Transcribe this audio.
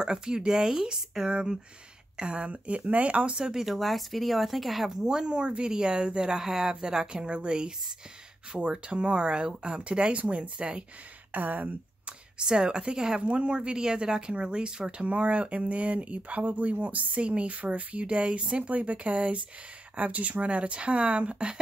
A few days. It may also be the last video. I think I have one more video that I have that I can release for tomorrow. Today's Wednesday. So I think I have one more video that I can release for tomorrow, and then you probably won't see me for a few days simply because I've just run out of time.